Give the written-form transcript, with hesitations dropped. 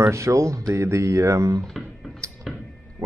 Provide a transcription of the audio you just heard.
Commercial, the